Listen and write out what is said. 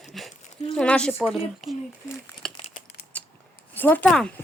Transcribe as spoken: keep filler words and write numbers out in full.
Ну, наші подруги. Злата.